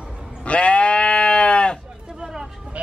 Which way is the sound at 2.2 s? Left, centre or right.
Centre.